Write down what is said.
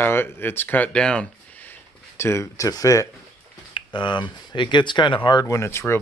How it's cut down to fit. It gets kind of hard when it's real